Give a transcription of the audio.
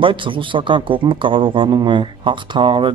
Բայց ռուսական կողմը կարողանում է հաղթահարել։